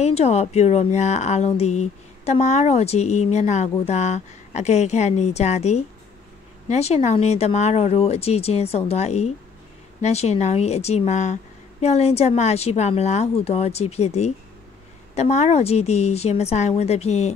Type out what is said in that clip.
င်းတော်ပြိုတော်များအားလုံးသည် သမားတော်ကြီး၏မျက်နှာကိုသာ အကဲခတ်နေကြသည်။နတ်ရှင်နောင်နှင့်သမားတော်တို့အကြည့်ချင်းဆုံသွား၏။နတ်ရှင်နောင်၏အကြည့်မှာ မျှော်လင့်ချက်မှရှိပါမလားဟုသောအကြည့်ဖြစ်သည်။သမားတော်ကြီးသည်ရင်မဆိုင်ဝံ့သဖြင့်။